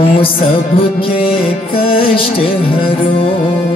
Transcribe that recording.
सबके कष्ट हरो।